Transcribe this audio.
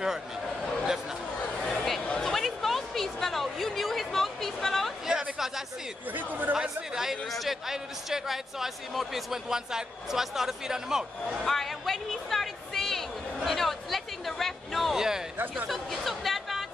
Hurt me, definitely. Okay, so when his mouthpiece fell out, you knew his mouthpiece fell out? Yeah, because I see it. I see it. I hit the straight right, so I see mouthpiece went one side, so I started feed on the mouth. All right, and when he started saying, you know, letting the ref know, you took the advantage.